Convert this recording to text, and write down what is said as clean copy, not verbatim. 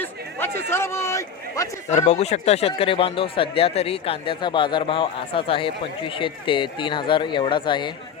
2500 रुपये, 2500. तर बघू शकता शेतकरी बांधव, सध्या तरी कांद्याचा बाजारभाव असाच आहे, 2500 ते 3000 एवढाच आहे.